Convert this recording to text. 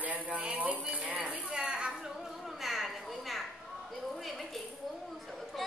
Nè, Nguyên biết ấm luôn uống luôn nè, nè Nguyên nè. Nguyên uống đi, mấy chị cũng uống sữa cùng.